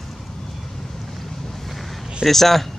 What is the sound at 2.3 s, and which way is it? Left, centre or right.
Speech, centre.